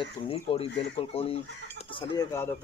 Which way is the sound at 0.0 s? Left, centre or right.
Left.